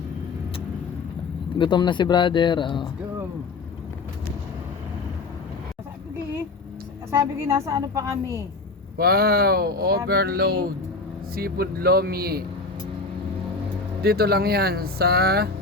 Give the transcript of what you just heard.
Gutom na si brother. Oh. Let's go. Sabi ko, nasa ano pa kami? Wow, overload. Seafood lomi. Dito lang yan sa